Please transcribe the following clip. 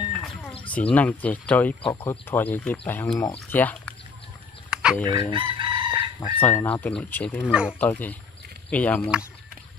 Xí năng chỉ cho ít họ có thua thì chỉ phải không một chia thì mà sau nào tụi mình chế thì mình tao thì bây giờ mà.